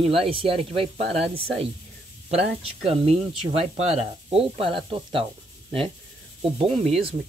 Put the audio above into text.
Lá esse ar aqui vai parar de sair. Praticamente vai parar, ou parar total, né? O bom mesmo é